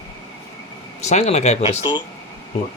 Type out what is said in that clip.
सांगा ना काय परिस्थिती. तो.